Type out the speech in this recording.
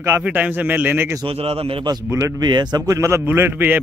काफ़ी टाइम से मैं लेने की सोच रहा था, मेरे पास बुलेट भी है, सब कुछ मतलब बुलेट भी है।